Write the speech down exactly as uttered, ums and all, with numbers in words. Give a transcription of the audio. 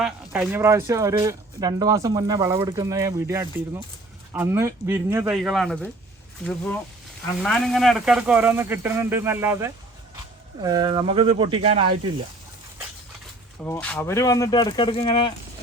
കഴിഞ്ഞ പ്രാവശ്യം ഒരു രണ്ട് മാസം മുന്നേ വിളവെടുക്കുന്ന ഞാൻ വീഡിയോ ഇട്ടിരുന്നു. അന്ന് വിരിഞ്ഞ തൈകളാണിത്. ഇതിപ്പോൾ അണ്ണാനിങ്ങനെ ഇടയ്ക്കിടയ്ക്ക് ഓരോന്ന് കിട്ടുന്നുണ്ട് എന്നല്ലാതെ ഏഹ്, നമുക്കിത് പൊട്ടിക്കാനായിട്ടില്ല. അപ്പോൾ അവർ വന്നിട്ട് ഇടയ്ക്കിടയ്ക്ക് ഇങ്ങനെ.